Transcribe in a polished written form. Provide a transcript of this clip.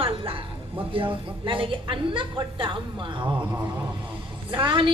ಅಲ್ಲ. ಮತ್ತೆ ಯಾವ? ನನಗೆ ಅನ್ನ ಕೊಟ್ಟ ಅಮ್ಮ. ನಾನು.